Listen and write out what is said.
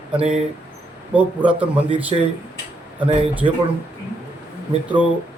અને બહુ પુરાતન મંદિર છે. અને જે પણ મિત્રો.